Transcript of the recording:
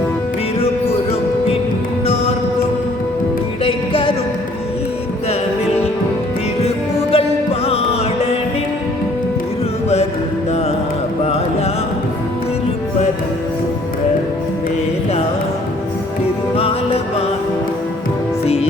விருப்புறும் பின்னோர்க்கும் இடைக்கரும் தீர்த்தமில் Thiruppugazh பாடனின் திருவருந்தா Bala Thirupparankundram Vela திருஆலவாய்.